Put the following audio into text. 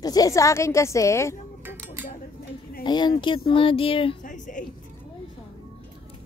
Kasi sa akin kasi, ayan, cute mga dear. Size 8.